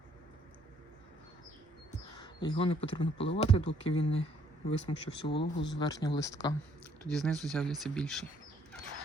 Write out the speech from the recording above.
Його не потрібно поливати, доки він не висмокче всю вологу з верхнього листка. Тоді знизу з'являться більші.